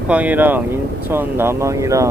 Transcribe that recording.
항이랑 인천 남항이랑.